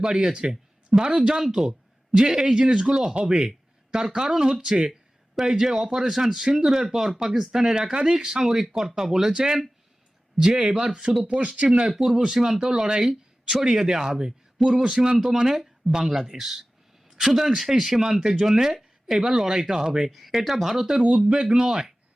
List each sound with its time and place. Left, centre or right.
0.0 s a man's voice: centre
11.2 s a man's voice: right
12.1 s speech: centre
21.0 s speech: right